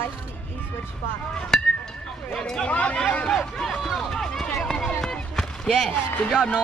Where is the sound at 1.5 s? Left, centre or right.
Centre.